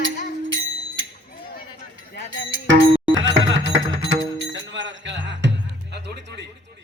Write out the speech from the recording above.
चला, चला. चंद महाराज खेळा. हा हा, थोडी थोडी.